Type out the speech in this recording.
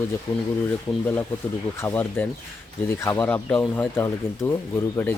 যে কোন গরুরে কোন বেলা কতটুকু খাবার দেন। যদি খাবার আপ ডাউন হয় তাহলে কিন্তু গরুর পেটে।